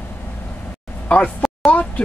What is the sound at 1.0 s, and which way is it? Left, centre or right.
Speech, left.